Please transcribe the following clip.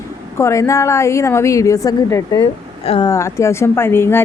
കുറേ നാളായി നമ്മൾ വീഡിയോസൊക്കെ ഇട്ടിട്ട്. അത്യാവശ്യം പനിയും.